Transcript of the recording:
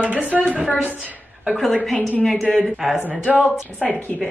This was the first acrylic painting I did as an adult. I decided to keep it.